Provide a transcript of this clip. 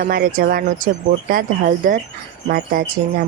અમારે જવાનું છે બોટાદ હળદર માતાજીના.